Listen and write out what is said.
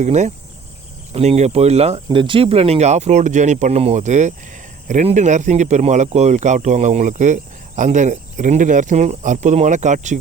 நீங்கள் போயிடலாம். இந்த ஜீப்பில் நீங்கள் off road journey பண்ணும்போது 2 நரசிங்க பெருமாளை கோவில் காட்டுவாங்க உங்களுக்கு. அந்த 2 நரசிம்மன் அற்புதமான காட்சி.